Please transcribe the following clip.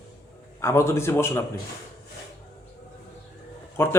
আপাতত নিচে বসেন আপনি। করতে।